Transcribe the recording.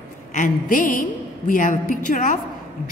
And then we have a picture of